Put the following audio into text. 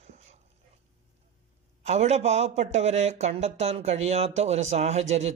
അവിടെ പാവപ്പെട്ടവരെ കണ്ടെത്താൻ കഴിയാത്ത ഒരു സാഹചര്യത്തിൽ.